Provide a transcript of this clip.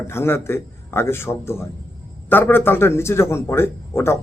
ঢাঙ্গাতে আগে শব্দ হয়, তারপরে তালটা নিচে যখন পড়ে ওটা।